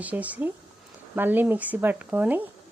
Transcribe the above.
చేసి మళ్ళీ మిక్సీ పట్టుకొని.